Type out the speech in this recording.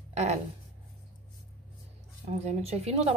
أقل اهو زي ما أنتم شايفين. وطبعا.